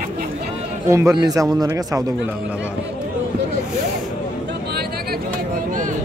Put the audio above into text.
11 ming so'mdan ekan savdo bo'ladi bular bari.